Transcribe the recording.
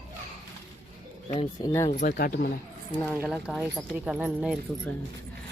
Friends, இன்னும் அங்கே போய் காட்டுமண்ணே. இன்னும் அங்கெல்லாம் காய் கத்திரிக்காயெல்லாம் இன்னும் இருக்குது ஃப்ரெண்ட்ஸ்.